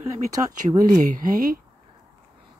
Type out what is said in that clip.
Let me touch you, will you, hey?